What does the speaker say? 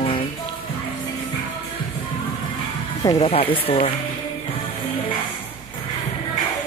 I'm gonna get up out this store.